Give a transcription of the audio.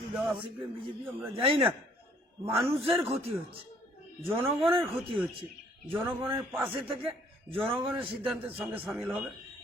দেওয়া CPM BJP আমরা যাই না, মানুষের ক্ষতি হচ্ছে, জনগণের ক্ষতি হচ্ছে। জনগণের পাশে থেকে জনগণের সিদ্ধান্তের সঙ্গে সামিল হবে।